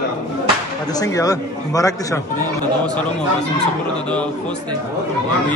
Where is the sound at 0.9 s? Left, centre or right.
Centre.